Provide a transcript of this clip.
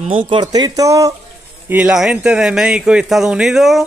Muy cortito. Y la gente de México y Estados Unidos.